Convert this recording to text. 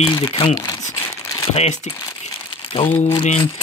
The coins. Plastic, golden.